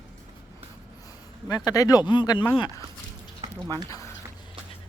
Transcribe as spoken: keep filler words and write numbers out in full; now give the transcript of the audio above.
แม่ก็ได้หลมกันมั่งอะ ดูมัน